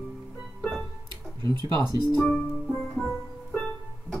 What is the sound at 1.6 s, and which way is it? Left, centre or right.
Speech, right.